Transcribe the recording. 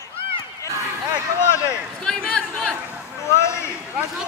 Hey, come on, Dave. Let's go, Iman, come on. Too early. Run.